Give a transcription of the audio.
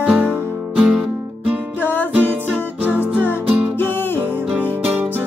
'Cause it's just a game we just.